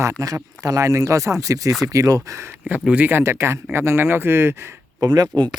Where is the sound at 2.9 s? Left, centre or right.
Right.